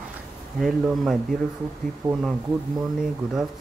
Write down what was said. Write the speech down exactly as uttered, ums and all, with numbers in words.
Hello, my beautiful people. Now, good morning, good afternoon.